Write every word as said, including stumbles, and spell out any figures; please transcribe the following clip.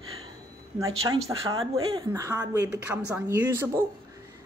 And they change the hardware, and the hardware becomes unusable.